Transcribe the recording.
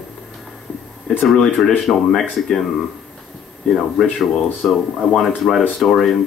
It's a really traditional Mexican, you know, ritual. So I wanted to write a story and